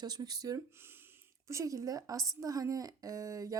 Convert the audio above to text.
Çalışmak istiyorum. Bu şekilde aslında hani.